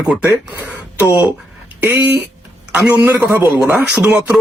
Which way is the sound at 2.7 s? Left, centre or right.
Right.